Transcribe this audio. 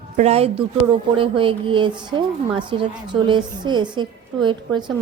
প্রায় 2টোর ওপরে হয়ে গিয়েছে। মাসিরা চলে এসছে, এসে একটু ওয়েট করেছে।